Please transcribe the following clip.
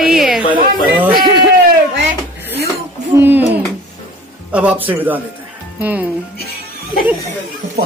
है। अब आपसे विदा लेते हैं।